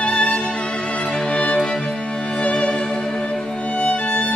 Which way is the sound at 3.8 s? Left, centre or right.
Left.